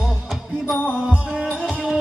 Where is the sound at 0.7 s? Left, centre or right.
Left.